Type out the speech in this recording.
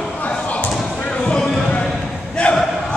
No.